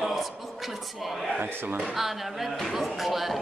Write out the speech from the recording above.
Brought a booklet in. Excellent. And I read the booklet.